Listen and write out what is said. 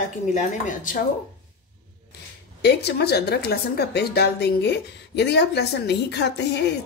ताकि मिलाने में अच्छा हो। 1 चम्मच अदरक लहसुन का पेस्ट डाल देंगे। यदि आप लहसुन नहीं खाते हैं।